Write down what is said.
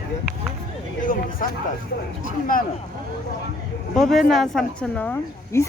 이건 미산다 7만 원. 버베나 3,000원.